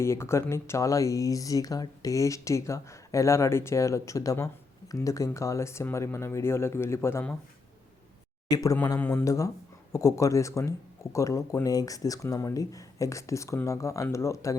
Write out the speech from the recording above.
Egg కర్రీని చాలా ఈజీగా టేస్టీగా ఎలా రెడీ చేయాలో చూద్దామా? ఎందుకు ఇంకా ఆలస్యం, మరి మన వీడియోలోకి వెళ్ళిపోదామా? ఇప్పుడు మనం ముందుగా ఒక కుక్కర్ తీసుకొని కుక్కర్లో కొన్ని ఎగ్స్ తీసుకుందామండి. ఎగ్స్ తీసుకున్నాక అందులో తగిన